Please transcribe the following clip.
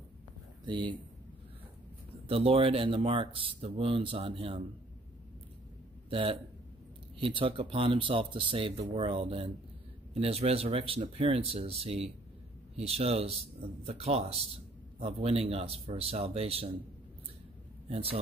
The Lord and the marks, the wounds on him that he took upon himself to save the world. And in his resurrection appearances, he shows the cost of winning us for salvation. And so